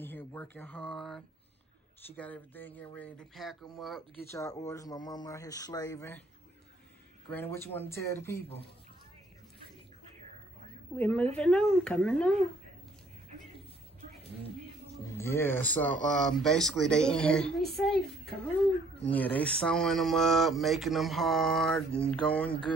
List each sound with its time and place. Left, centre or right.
0.0 s speech: centre
7.2 s speech: centre
11.0 s speech: centre
15.1 s speech: centre